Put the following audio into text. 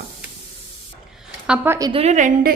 അപ്പോൾ ഇതൊരു 2